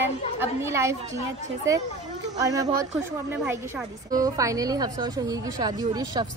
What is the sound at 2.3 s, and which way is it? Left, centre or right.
A woman's voice, centre.